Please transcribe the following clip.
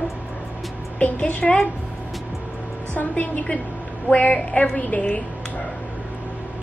Pinkish red. Something you could wear every day.